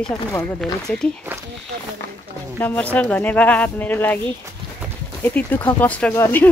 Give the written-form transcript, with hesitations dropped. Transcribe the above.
सक्नुभएको धेरैचोटि। Number sir धन्यवाद मेरो लागि यति दुःख कष्ट गरिदिनु।